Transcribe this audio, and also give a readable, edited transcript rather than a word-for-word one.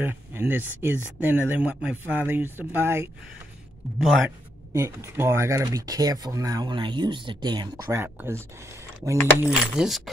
And this is thinner than what my father used to buy. But, well, I gotta be careful now when I use the damn crap, because when you use this